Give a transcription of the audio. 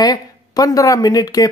है 15 मिनट के।